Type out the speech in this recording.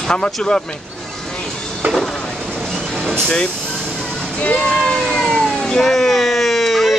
How much you love me? Dave? Yay! Yay!